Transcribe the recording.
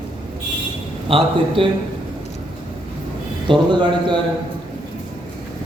ആ തെറ്റ് തുറന്നു കാണിക്കാനും.